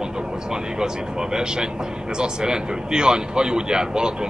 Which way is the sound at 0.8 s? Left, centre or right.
Centre.